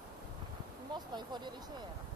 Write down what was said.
Nu måste man ju få dirigera.